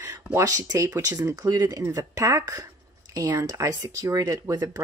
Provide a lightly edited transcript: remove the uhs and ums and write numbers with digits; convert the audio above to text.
Washi tape, which is included in the pack, and I secured it with a